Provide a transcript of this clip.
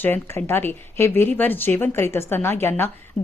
जयंत खंडारे हे विहिरीवर जेवण करीत असताना यांना.